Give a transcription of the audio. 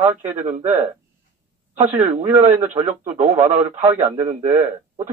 파악해야 되는데 사실 우리나라에 있는 전력도 너무 많아가지고 파악이 안 되는데 어떻게.